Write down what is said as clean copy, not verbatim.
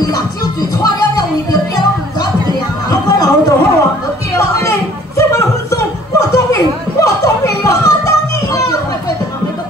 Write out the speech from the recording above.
啦，酒醉错了了，为着囝拢毋知疼啦。较快留就好啊。对啊。那按呢，这摆分数我同意，我同意啊。我同意啊。快过转来，欲阁。